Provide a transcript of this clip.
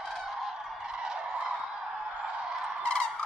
(no speech)